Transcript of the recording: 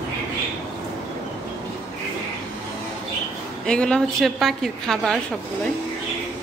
এগুলো হচ্ছে পাখির খাবার সবগুলোই।